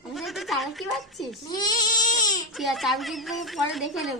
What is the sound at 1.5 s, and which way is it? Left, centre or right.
Baby cry, centre.